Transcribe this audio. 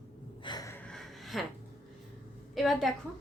হ্যাঁ, এবার দেখো।